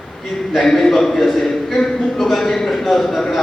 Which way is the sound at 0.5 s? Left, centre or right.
Centre.